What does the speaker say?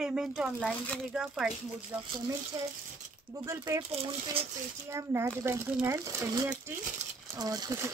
Payment online रहेगा। 5 modes of payment है, Google Pay, PhonePe, Paytm, net banking and NEFT। और किसी